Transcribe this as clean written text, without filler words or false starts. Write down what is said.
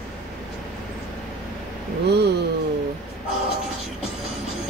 Ooh.